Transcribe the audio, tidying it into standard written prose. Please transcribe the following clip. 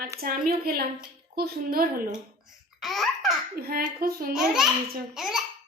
আচ্ছা, আমিও খেলাম, খুব সুন্দর হলো। হ্যাঁ, খুব সুন্দর বানিয়েছো।